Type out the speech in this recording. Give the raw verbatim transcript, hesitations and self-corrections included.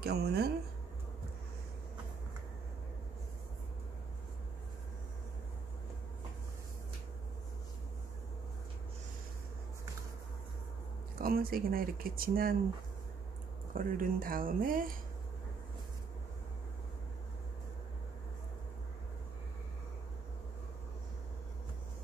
경우는 검은색이나 이렇게 진한 거를 넣은 다음에.